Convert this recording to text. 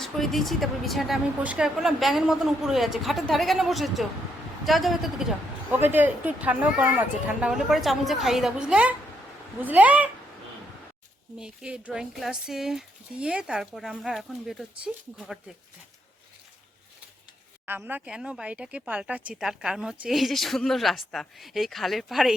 করে দিয়েছি, তারপর বিছানাটা আমি পরিষ্কার করলাম। ব্যাঙের মতন উপর হয়ে আছে। খাটের ধারে কেন বসেছো? যাও যাও, ভেতর দিকে যাও। ওকে যে একটু ঠান্ডাও গরম আছে, ঠান্ডা হলে পরে চামচে খাইয়ে দাও, বুঝলে? বুঝলে? মেয়েকে ড্রয়িং ক্লাসে দিয়ে তারপর আমরা এখন বেরোচ্ছি ঘর দেখতে। আমরা কেন বাড়িটাকে পাল্টাচ্ছি তার কারণ হচ্ছে এই যে সুন্দর রাস্তা, এই খালের পাড়ে।